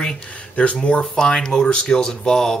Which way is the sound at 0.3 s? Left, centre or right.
Left.